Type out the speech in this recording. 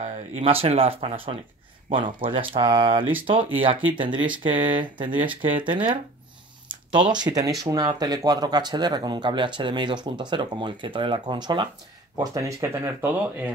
Y más en las Panasonic. Bueno, pues ya está listo. Y aquí tendríais que tener todo. Si tenéis una tele 4K HDR con un cable HDMI 2.0 como el que trae la consola, pues tenéis que tener todo.